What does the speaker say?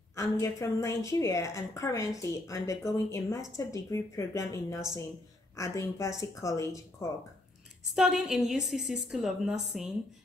And we are from Nigeria and currently undergoing a master's degree program in nursing at the University College, Cork. Studying in UCC School of Nursing.